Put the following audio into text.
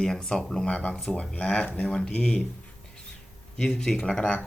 ยงศพลงมาบางส่วน และในวันที่ 24 กรกฎาค